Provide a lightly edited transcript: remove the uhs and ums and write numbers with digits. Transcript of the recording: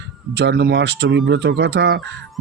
জন্মাষ্টমী ব্রত কথা।